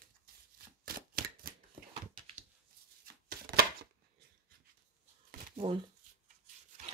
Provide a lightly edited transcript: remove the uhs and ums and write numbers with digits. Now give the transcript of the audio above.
Bun.